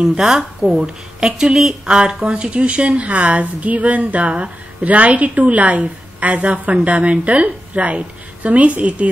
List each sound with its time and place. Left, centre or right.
0.0 s speech: centre